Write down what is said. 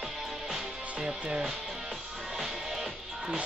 Stay up there. Please.